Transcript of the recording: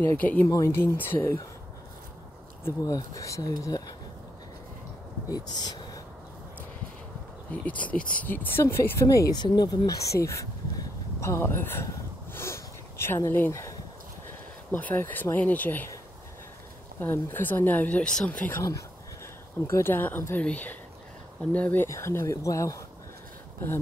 Get your mind into the work so that it's something for me. It's another massive part of channeling my focus, my energy, because I know that it's something I'm good at. I know it well.